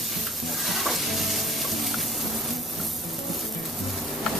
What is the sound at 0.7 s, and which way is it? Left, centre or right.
Stir, centre.